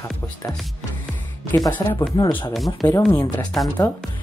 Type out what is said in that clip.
Apuestas. ¿Qué pasará? Pues no lo sabemos, pero mientras tanto,